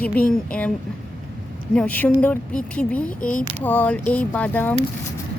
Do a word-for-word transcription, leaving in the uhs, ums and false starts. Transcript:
Giving সুন্দর পৃথিবী, এই ফল, এই বাদাম।